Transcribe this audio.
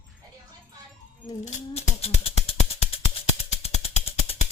หนึ่งเด้อเจ้าค่ะ